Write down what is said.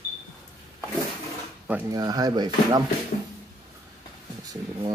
Vành 27,5. Sử dụng.